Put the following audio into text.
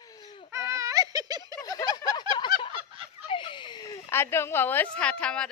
आरो दंबावो साथाम आरो।